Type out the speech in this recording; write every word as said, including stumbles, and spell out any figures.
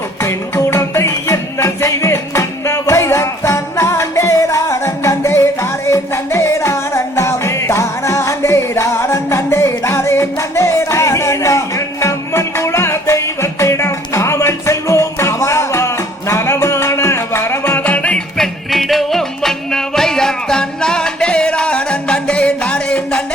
பெண் குழந்தை என்ன செய்வேன் மன்னவா? தன்னாண்டே ராடன் நண்டே நாரே நண்டே ராடண்ணாம் தானாண்டே ராடன் நண்டே நாரே நண்டே ராடண்ணாம். நம்மன் குல தெய்வத்திடம் நாமல் செல்வோம் மன்னவா, நலமான வரமதனை பெற்றிடுவோம் மன்னவா. தன்னாண்டே ராடன் நண்டே நாரே நண்டே.